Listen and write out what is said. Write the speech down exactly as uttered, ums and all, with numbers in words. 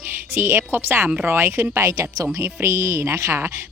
CF ครบ สามร้อย ขึ้นไปจัดส่งให้ฟรีนะคะ